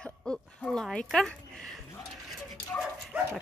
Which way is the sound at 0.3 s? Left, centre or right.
Centre.